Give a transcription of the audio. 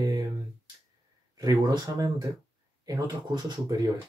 rigurosamente en otros cursos superiores.